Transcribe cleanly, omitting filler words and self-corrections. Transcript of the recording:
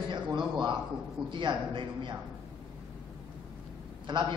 အကုန်လုံးက ကိုသိရတယ်လို့ လိမ်လို့မရဘူး။ တလပြ